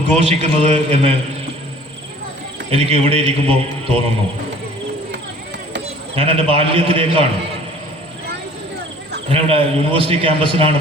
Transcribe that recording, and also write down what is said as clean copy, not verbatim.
ഉദ്ഘോഷിക്കുന്നത് എന്ന് എനിക്ക് ഇവിടെ ഇരിക്കുമ്പോൾ തോന്നുന്നു. ഞാൻ എന്റെ ബാല്യത്തിലേക്കാണ്. ഞാനിവിടെ യൂണിവേഴ്സിറ്റി ക്യാമ്പസിലാണ്.